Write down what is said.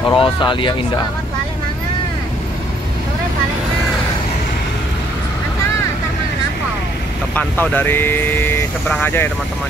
Rosalia Indah. Terpantau dari seberang aja ya teman-teman.